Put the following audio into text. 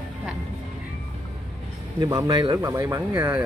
Nhưng mà hôm nay là rất là may mắn nha.